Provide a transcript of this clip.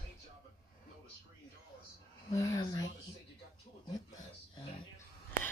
Where am I? What the hell?